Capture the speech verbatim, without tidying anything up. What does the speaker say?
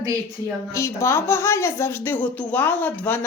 Традиція в нас така. І баба Галя завжди готувала дванадцять.